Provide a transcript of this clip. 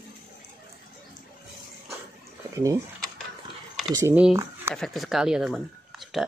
Kayak gini. Di sini efektif sekali ya teman. Sudah.